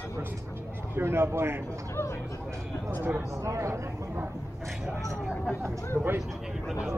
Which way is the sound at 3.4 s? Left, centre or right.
Right.